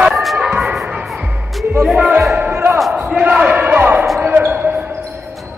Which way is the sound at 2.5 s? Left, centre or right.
Right.